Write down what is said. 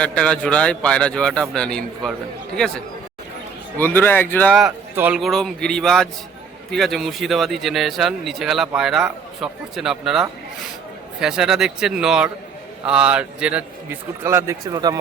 টাকা জোড়ায় পায়রা জোড়াটা আপনারা নিয়ে নিতে পারবেন, ঠিক আছে বন্ধুরা। এক জোড়া তলগরম গিরিবাজ, ঠিক আছে, মুর্শিদাবাদি জেনারেশন, নিচে খেলা পায়রা শখ করছেন আপনারা। ফ্যাসাটা দেখছেন নর, আর যেটা বিস্কুট কালার দেখছেন ওটা।